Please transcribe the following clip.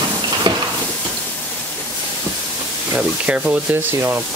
Gotta be careful with this. You don't want to